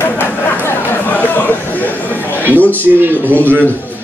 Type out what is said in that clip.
1900.